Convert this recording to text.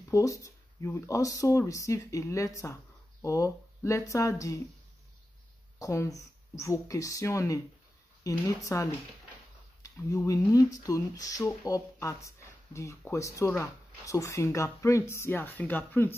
Post, you will also receive a letter or lettera di convocazione in Italy. You will need to show up at the Questura to fingerprint, yeah, fingerprint.